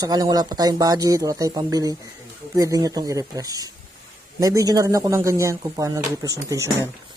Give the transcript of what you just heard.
Sakaling wala pa tayong budget, wala tayong pambili, pwede nyo itong i-refresh. May video na rin ako ng ganyan kung paano nag-refresh ng tensioner.